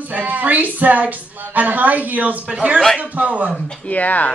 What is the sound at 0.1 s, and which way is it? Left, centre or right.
A woman's voice, right.